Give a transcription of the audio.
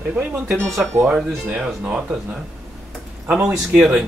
Aí vai mantendo os acordes, né, as notas, né? A mão esquerda,